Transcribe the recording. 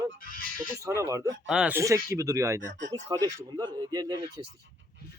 9 tane vardı. Ha, süsek gibi duruyor aynı. 9 kardeşti bunlar. Diğerlerini kestik.